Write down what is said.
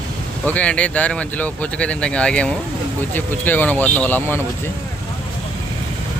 Okay అండి, దారి మధ్యలో పుచ్చకాయ తింటాక ఆగాము. బుజ్జి పుచ్చకాయ కొనబోతుంది వాళ్ళ అమ్మ బుజ్జి.